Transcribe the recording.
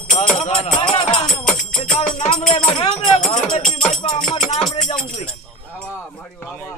કે તારું નામ રે મારી જગતની માલપા અમર નામ રે જવું જોઈએ.